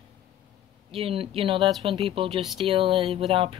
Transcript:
You know, that's when people just steal without